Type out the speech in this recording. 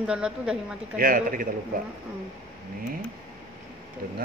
Download udah dimatikan dulu. Ya, tadi kita lupa. Ini dengan.